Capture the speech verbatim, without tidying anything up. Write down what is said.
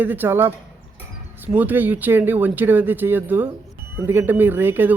ఇది చాలా స్మూత్గా యూజ్ చేయండి, వంచడం అయితే చేయొద్దు, ఎందుకంటే మీ రేక్ అది.